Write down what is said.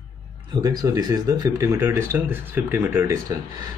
Okay, so this is the 50-meter distance, this is 50-meter distance.